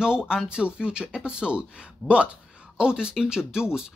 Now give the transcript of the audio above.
Know until future episode. But Otis introduced.